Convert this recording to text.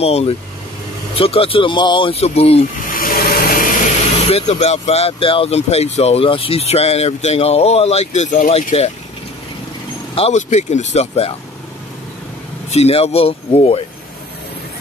Only. Took her to the mall in Cebu. Spent about 5,000 pesos. She's trying everything on. Oh, I like this. I like that. I was picking the stuff out. She never wore it.